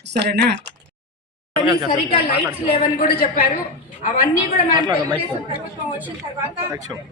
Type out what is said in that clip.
సరేనా? సరిగ్గా లైట్స్ లేవని కూడా చెప్పారు. అవన్నీ కూడా మనం తెలుగుదేశం ప్రభుత్వం వచ్చిన తర్వాత.